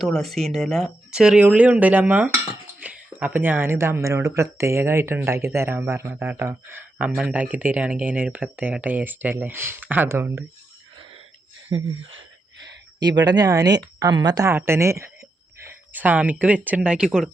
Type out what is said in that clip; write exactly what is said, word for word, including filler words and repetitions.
തുളസീന്റെ ഇല, ചെറിയ ഉള്ളി ഉണ്ടല്ലോ അമ്മ. അപ്പം ഞാനിത് അമ്മനോട് പ്രത്യേകമായിട്ട് ഉണ്ടാക്കി തരാൻ പറഞ്ഞതാട്ടോ. അമ്മ ഉണ്ടാക്കി തരികയാണെങ്കിൽ അതിനൊരു പ്രത്യേക ടേസ്റ്റല്ലേ, അതുകൊണ്ട്. ഇവിടെ ഞാൻ അമ്മ താട്ടന് സാമിക്ക് വെച്ചുണ്ടാക്കി കൊടു.